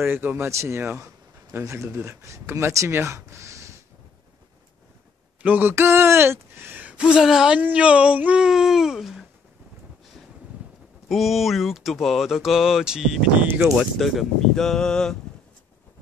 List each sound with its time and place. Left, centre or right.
0.0 s speech: right
0.5 s speech: right
5.4 s speech: right
6.9 s speech: centre
7.5 s speech: centre
11.1 s speech: centre
13.4 s speech: right
13.7 s speech: centre